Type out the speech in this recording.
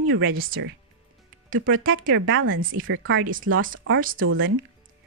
You register. To protect your balance if your card is lost or stolen.